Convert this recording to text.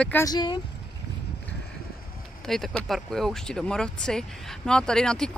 Pekaři. Tady takhle parkujou už ti domorodci. No a tady na té